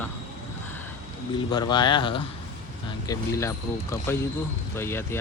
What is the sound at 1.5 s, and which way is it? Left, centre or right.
Speech, centre.